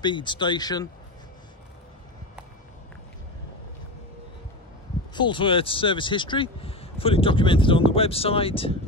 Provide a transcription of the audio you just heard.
Speedstation. Full Toyota service history, fully documented on the website.